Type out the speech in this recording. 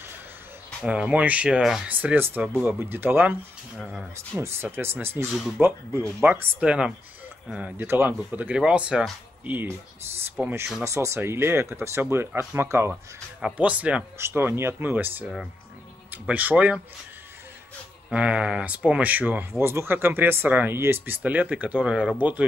Моющее средство было бы деталан, ну, соответственно, снизу бы был бак с теном, деталан бы подогревался, и с помощью насоса и леек это все бы отмокало. А после, что не отмылось большое, с помощью воздуха компрессора есть пистолеты, которые работают.